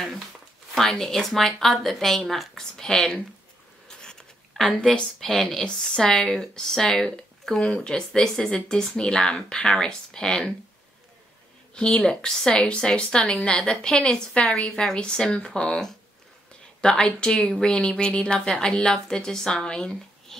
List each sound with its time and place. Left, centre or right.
0.7 s speech: centre
2.8 s a woman's voice: centre
4.0 s a sound: centre
4.7 s a woman's voice: centre
5.9 s a woman's voice: centre
11.7 s a woman's voice: left